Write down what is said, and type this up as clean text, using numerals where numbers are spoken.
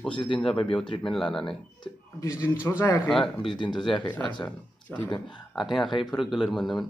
25 दिन जाबाय बेयाव ट्रिटमेन्ट लानानै। 20 दिनथ' जायाखै। 20 दिनथ' जायाखै। आচ্ছা, थिग दं। आथिं आखाइफोर गोलोर मोनोमोन?